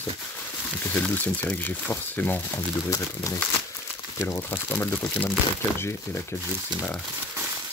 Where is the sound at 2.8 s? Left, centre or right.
Left.